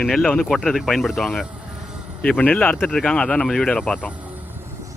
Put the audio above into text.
நெல்லை வந்து கொட்டுறதுக்கு பயன்படுத்துவாங்க. இப்போ நெல் அறுத்துட்டு இருக்காங்க, அதான் நம்ம வீடியோவில் பார்த்தோம்.